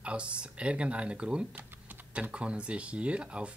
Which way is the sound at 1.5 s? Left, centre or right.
Right.